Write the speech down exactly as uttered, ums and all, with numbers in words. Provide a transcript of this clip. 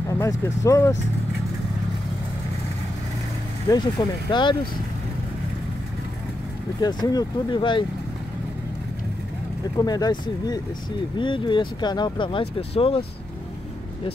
A mais pessoas. Deixem comentários, porque assim o YouTube vai recomendar esse, vi- esse vídeo e esse canal para mais pessoas.